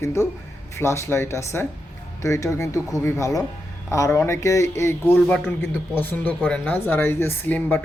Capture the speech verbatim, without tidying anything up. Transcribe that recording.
কিন্তু flash light আছে, তো এটাও কিন্তু খুবই ভালো। আর অনেকেই এই গোল বাটন কিন্তু পছন্দ করেন না, যারা এই যে স্লিম বাটন।